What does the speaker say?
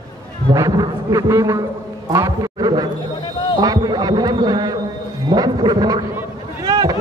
राजपूत की टीम आपके अविलंब जो है मंच के समक्ष।